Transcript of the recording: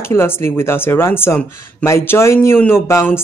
Miraculously without a ransom. My joy knew no bounds.